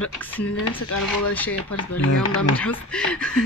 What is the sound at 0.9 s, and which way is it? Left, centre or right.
Speech, left.